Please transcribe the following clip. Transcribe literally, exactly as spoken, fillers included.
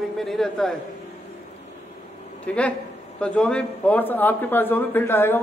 में नहीं रहता है, ठीक है। तो जो भी फोर्स आपके पास जो भी फील्ड आएगा।